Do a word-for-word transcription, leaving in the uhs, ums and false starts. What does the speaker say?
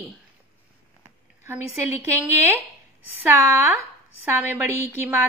हम इसे लिखेंगे सा, सा में बड़ी की मात्रा।